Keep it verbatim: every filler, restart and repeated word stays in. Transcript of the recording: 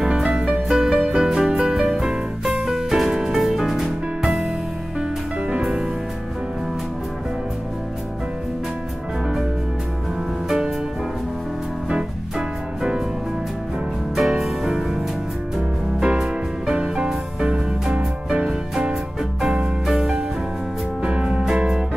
(no speech)